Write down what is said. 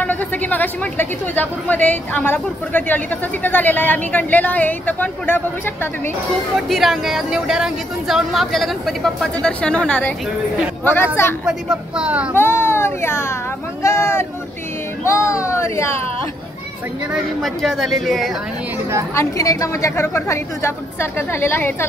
जसं की मगाशी म्हटलं की तुळजापूरमध्ये आम्हाला भरपूर गर्दी आली, तसंच इथं झालेलं आहे. आम्ही गणलेलो आहे. इथं पण पुढे बघू शकता तुम्ही, खूप मोठी रांग आहे. अजून एवढ्या रांगेतून जाऊन मग आपल्याला गणपती बाप्पाचं दर्शन होणार आहे. बघा, गणपती बाप्पा मोरया, मंगल मूर्ती मोरया. संजनाची मज्जा झालेली आहे आणि एकदा आणखीन एकदा मजा खरोखर झाली, तुळजापूर सारखं झालेलं आहे. चला.